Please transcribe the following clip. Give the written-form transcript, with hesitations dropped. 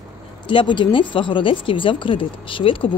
Для будівництва Городецький взяв кредит, швидко був.